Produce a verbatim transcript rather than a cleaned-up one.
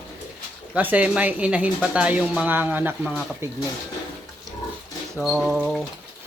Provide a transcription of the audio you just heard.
Kasi may inahin pa tayong mga anak, mga kapigmate. So,